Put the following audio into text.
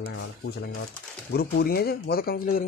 पूछ लेंगे बात। गुरु पूरी है जी, बहुत कम सी लग रही।